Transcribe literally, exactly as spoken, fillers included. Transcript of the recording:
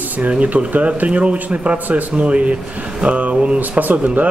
Не только тренировочный процесс, но и он способен, да,